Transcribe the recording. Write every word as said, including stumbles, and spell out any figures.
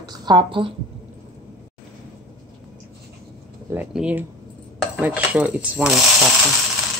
Cup. Let me make sure it's one cup.